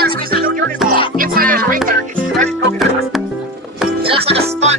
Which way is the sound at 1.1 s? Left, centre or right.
Right.